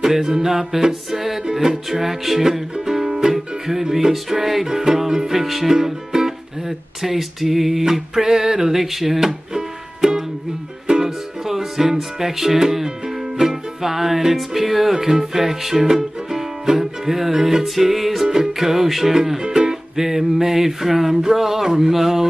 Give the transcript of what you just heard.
There's an opposite attraction. It could be straight from fiction. A tasty predilection. On close, close inspection, you'll find it's pure confection. Abilities, precaution. They're made from raw emotion.